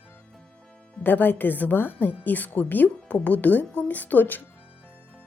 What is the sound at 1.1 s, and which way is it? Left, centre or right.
Speech, left.